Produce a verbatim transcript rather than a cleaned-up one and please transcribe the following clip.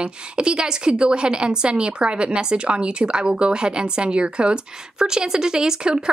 If you guys could go ahead and send me a private message on YouTube, I will go ahead and send your codes. For chance of today's code card.